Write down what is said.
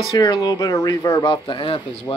Let's hear a little bit of reverb off the amp as well.